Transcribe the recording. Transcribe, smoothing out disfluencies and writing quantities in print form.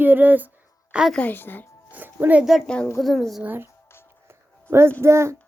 Diyoruz. Arkadaşlar, burada dört tane kutumuz var. Burası da.